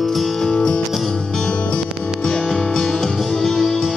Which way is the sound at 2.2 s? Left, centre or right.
Centre.